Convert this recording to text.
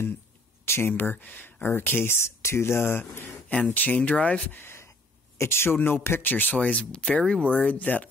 Chamber or case to the and chain drive, it showed no picture. So I was very worried that